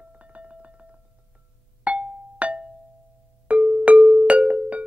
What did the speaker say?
(no speech)